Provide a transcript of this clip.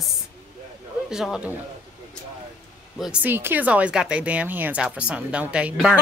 What is y'all doing? Look, see, kids always got their damn hands out for something, don't they? Burn.